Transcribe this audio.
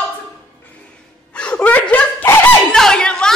We're just kidding! No, you're lying.